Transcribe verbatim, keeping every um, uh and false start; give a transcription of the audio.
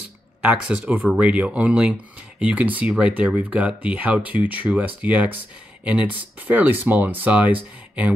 Accessed over radio only. And you can see right there we've got the how to True S D X, and it's fairly small in size. And